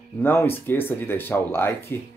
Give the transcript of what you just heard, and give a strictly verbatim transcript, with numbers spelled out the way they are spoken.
Não esqueça de deixar o like.